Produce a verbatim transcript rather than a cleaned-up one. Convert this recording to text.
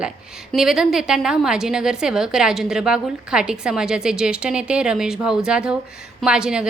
निवेदन देताना माजी नगरसेवक राजेंद्र बागुल, खाटीक समाजाचे ज्येष्ठ नेते रमेश भाऊ जाधव, माजी नगर.